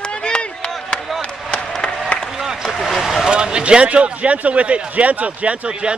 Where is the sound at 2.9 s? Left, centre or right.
Centre.